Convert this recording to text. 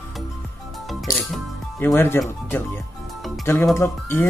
ये देखिए ये वायर जल गया, जल गया मतलब ये।